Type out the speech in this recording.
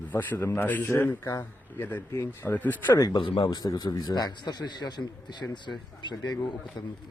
2,17. Benzynka 1,5. Ale tu jest przebieg bardzo mały z tego, co widzę. Tak, 168 tysięcy przebiegu, potem.